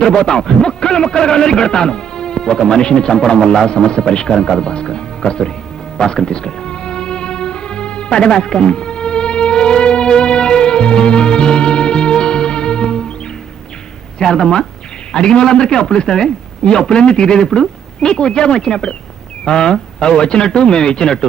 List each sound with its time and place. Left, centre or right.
0.0 s a man's voice: centre
6.0 s music: centre
14.2 s a man's voice: centre